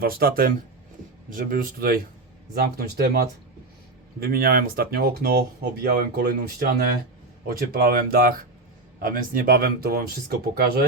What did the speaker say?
Warsztatem, żeby już tutaj zamknąć temat. Wymieniałem ostatnio okno, obijałem kolejną ścianę, ocieplałem dach, a więc niebawem to Wam wszystko pokażę.